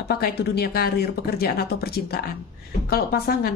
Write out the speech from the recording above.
Apakah itu dunia karir, pekerjaan, atau percintaan. Kalau pasangan,